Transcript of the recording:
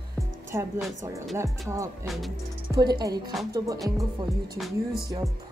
tablets or your laptop and put it at a comfortable angle for you to use your